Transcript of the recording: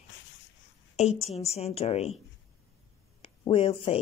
18th century. Will.